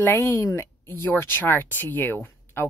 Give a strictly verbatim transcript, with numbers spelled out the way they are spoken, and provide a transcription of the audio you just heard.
Explain your chart to you.